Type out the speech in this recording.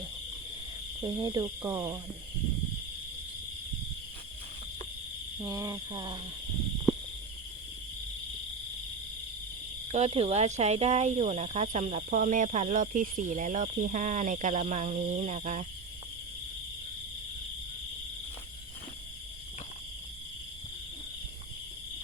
คุยให้ดูก่อน เนี่ยค่ะ ก็ถือว่าใช้ได้อยู่นะคะสำหรับพ่อแม่พันธุ์รอบที่ 4 และรอบที่ 5 ในกระมังนี้นะคะ